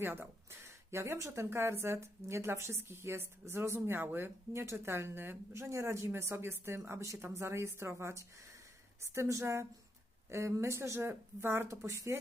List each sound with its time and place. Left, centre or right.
0.0 s speech: right
11.7 s speech: right